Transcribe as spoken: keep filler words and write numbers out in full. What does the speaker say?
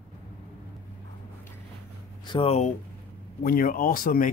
So when you're also making